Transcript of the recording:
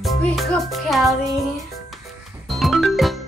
Wake up, Callie.